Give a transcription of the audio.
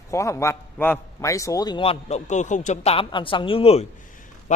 Khó hỏng vặt. Vâng, máy số thì ngon, động cơ 0.8, ăn xăng như ngửi.